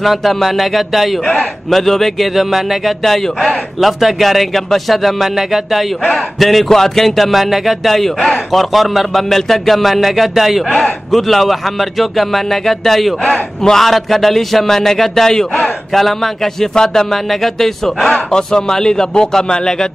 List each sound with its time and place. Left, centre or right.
0.0 s a man's voice: centre
2.3 s a man's voice: centre
6.4 s a man's voice: centre
18.1 s speech: centre